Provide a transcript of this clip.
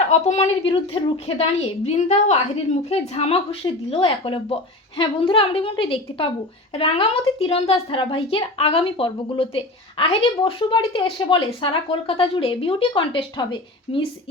অপমানের বিরুদ্ধে রুখে দাঁড়িয়ে বৃন্দা ও আহিরির মুখে ঝামা ঘষে দিল একলব্য। হ্যাঁ বন্ধুরা, আমরা এমনটাই দেখতে পাবো রাঙামতি তীরন্দাজ ধারাবাহিকের আগামী পর্বগুলোতে। আহেরি বসু বাড়িতে এসে বলে, সারা কলকাতা জুড়ে বিউটি কন্টেস্ট হবে, মিস।